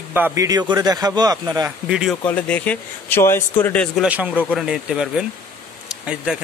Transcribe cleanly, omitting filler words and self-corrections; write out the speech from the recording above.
বা ভিডিও করে দেখাবো, আপনারা ভিডিও কলে দেখে চয়েস করে ড্রেসগুলো সংগ্রহ করে নিতে পারবেন। এই দেখেন।